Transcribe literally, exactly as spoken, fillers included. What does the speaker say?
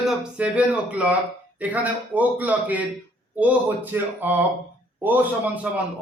Seven o'clock, এখানে ও ক্লকের ও হচ্ছে of, ও সমান সমান।